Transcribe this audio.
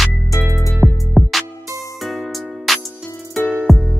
(no speech)